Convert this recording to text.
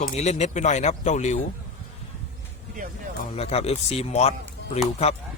ช่วงนี้เล่นเน็ตไปหน่อยนะครับ เจ้าหลิว เอาละครับ FC มอสหลิวครับ